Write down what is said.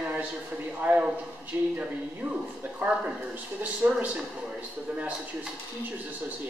For the ILGWU, for the carpenters, for the service employees, for the Massachusetts Teachers Association.